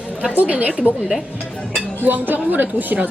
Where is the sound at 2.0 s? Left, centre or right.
Right.